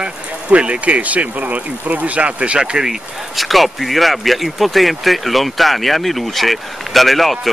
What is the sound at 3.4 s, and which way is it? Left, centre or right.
Speech, centre.